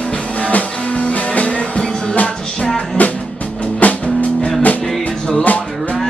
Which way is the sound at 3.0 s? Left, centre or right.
Left.